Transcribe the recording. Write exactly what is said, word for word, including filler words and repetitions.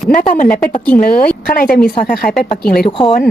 หน้าตาเหมือนแรปเป็ดปักกิ่งเลย ข้างในจะมีซอสคล้ายๆเป็ดปักกิ่งเลยทุกคน